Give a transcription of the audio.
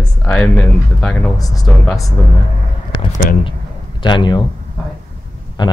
I am in the Bag and Olsen store in Barcelona. My friend Daniel. Hi. And